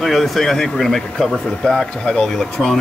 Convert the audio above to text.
The other thing, I think we're going to make a cover for the back to hide all the electronics.